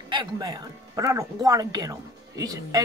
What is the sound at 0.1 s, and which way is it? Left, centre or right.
Speech, centre.